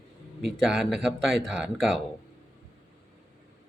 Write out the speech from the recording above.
มีจานนะครับใต้ฐานเก่า